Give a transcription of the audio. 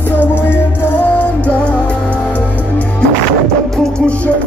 Samo jedan dan, još jedan pokušaj.